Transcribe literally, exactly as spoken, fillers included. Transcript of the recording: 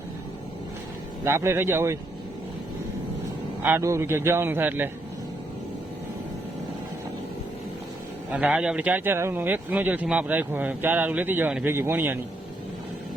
એટલે આપણે રજા હોય, આ દોર ક્યાંક જવાનું થાય એટલે. એટલે આજે આપણે ચાર ચાર આરુનું એક નોઝલથી માપ રાખ્યું હોય, ચાર આરું લેતી જવાની ભેગી પોણિયાની.